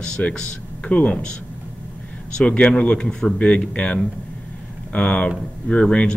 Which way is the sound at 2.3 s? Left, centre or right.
Centre.